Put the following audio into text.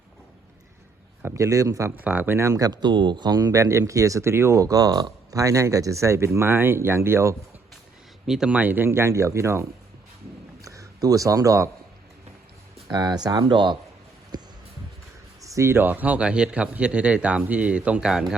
ครับอย่าลืมฝากไว้น้ำครับตู้ของแบรนด์ MK Studio ก็ภายในก็จะใส่เป็นไม้อย่างเดียว มีแต่ไม้อย่างเดียวพี่น้อง ตู้สองดอก สามดอก สี่ดอกเข้ากับเฮ็ดครับเฮ็ดให้ได้ตามที่ต้องการครับ